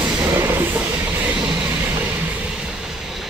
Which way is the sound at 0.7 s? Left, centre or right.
Right.